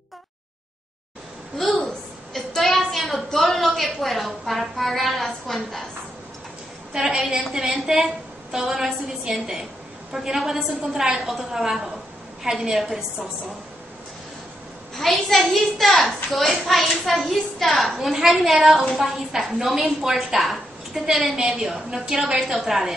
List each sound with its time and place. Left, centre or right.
1.9 s a woman's voice: centre
6.9 s a woman's voice: centre
15.0 s a child's voice: centre